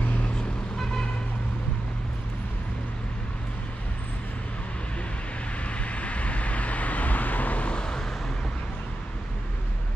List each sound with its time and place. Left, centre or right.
5.6 s vehicle: left
7.7 s vehicle: left